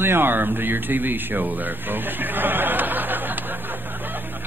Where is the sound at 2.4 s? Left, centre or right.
Right.